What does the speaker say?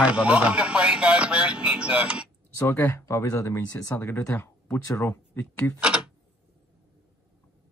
Hay và đơn giản. Rồi ok, và bây giờ thì mình sẽ sang tới cái tiếp theo, Butcher Room Escape.